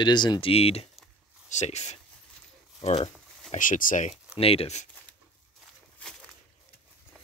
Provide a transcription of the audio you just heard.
It is indeed safe, or I should say native.